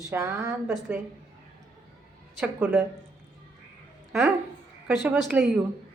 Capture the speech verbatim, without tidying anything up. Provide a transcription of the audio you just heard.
शांत बसले छक्कुलं. हां, कसं बसलं येऊन?